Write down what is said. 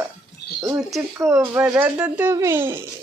উঁচু কোবরা তো তুমি।